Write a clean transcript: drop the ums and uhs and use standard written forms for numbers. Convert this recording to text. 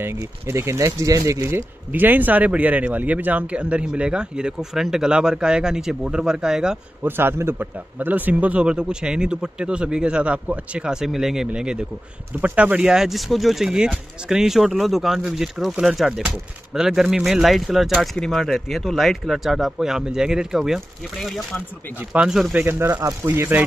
जाएंगी। ये देखिए नेक्स्ट डिजाइन देख लीजिए, डिजाइन सारे बढ़िया रहने वाली है। ये भी जाम के अंदर ही मिलेगा। ये देखो फ्रंट गला वर्क आएगा, नीचे बॉर्डर वर्क आएगा और साथ में दुपट्टा। मतलब सिंपल सोबर तो कुछ है नहीं, दुपट्टे तो सभी के साथ आपको अच्छे खासे मिलेंगे मिलेंगे। देखो दुपट्टा बढ़िया है, जिसको जो चाहिए स्क्रीनशॉट लो, दुकान पे विजिट करो। कलर चार्ट देखो, मतलब गर्मी में light colour chart की डिमांड रहती है, तो light colour chart आपको यहाँ मिल जाएंगे। रेट क्या हो गया? ये पड़ेगा भैया 500 रुपये। जी, 500 रुपये के अंदर आपको ये।